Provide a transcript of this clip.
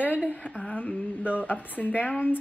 Little ups and downs.